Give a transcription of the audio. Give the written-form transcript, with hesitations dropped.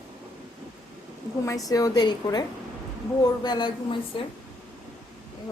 ঘুমাইছেও দেরি করে, ভোরবেলায় ঘুমাইছে।